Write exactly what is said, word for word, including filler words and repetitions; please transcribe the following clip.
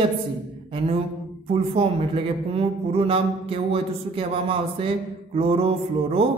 એનું full form એટલે કે પૂરું નામ કેવું હોય તો શું કહેવામાં આવશે? ક્લોરોફ્લોરો.